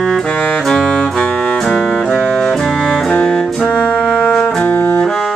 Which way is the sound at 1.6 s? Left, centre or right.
Centre.